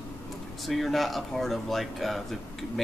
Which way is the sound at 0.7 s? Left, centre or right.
Centre.